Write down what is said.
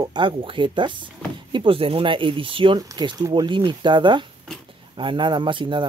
Agujetas. Y pues en una edición que estuvo limitada a nada más y nada